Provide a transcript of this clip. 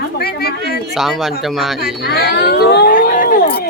3 วันจะมาอีกนะ